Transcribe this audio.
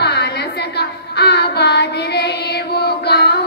न सका, आबाद रहे वो गाँव।